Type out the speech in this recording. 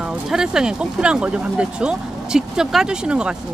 차례상에 꼭 필요한 거죠, 밤대추. 직접 까주시는 것 같습니다.